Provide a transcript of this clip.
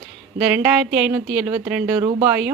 இந்த 2572 ரூபாயும்.